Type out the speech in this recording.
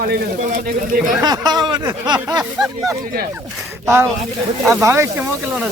આ ભાવેશ મોકલવાનો.